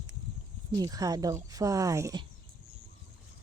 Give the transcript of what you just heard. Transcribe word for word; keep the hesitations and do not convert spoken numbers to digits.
นี่ค่ะดอกฝ้าย